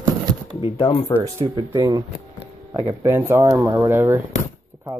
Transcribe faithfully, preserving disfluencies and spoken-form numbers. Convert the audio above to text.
It'd be dumb for a stupid thing like a bent arm or whatever to cause.